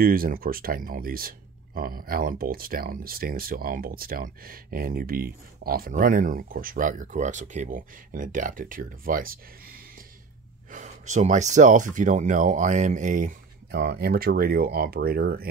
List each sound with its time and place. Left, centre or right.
0.0 s speech: right